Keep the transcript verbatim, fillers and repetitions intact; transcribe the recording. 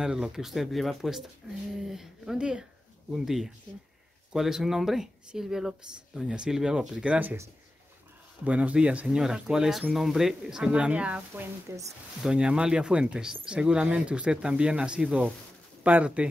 Lo que usted lleva puesto. Eh, un día. Un día. Sí. ¿Cuál es su nombre? Silvia López. Doña Silvia López, gracias. Buenos días, señora. ¿Cuál es su nombre? Seguramente. Amalia Fuentes. Doña Amalia Fuentes, sí. Seguramente usted también ha sido parte.